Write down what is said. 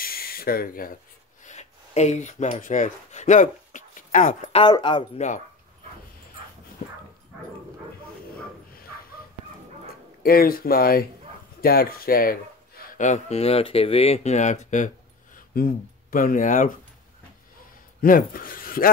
Show you guys. Is my shed. No, out, out, out, no. Is my dad's shed. No TV, not burn out. No.